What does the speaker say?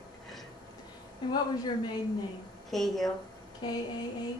And what was your maiden name? Cahill. K-A-H?